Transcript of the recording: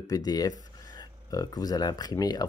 PDF que vous allez imprimer à